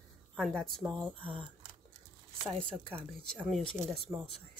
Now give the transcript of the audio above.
On that small size of cabbage. I'm using the small size.